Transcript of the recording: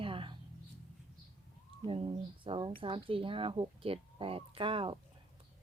ค่ะ 1 2 3 4 5 6 7 8 9